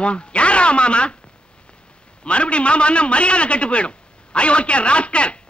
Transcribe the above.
யாரா மாமா? மறுபடியும் மாமான்னா மரியாதை கெட்டு போயிடும். ஐ ஓகே ராஸ்கல்.